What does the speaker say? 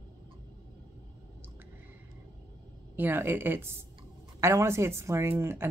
You know, it's, I don't want to say it's learning a